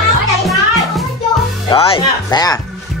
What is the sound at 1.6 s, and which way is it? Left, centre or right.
Speech, centre.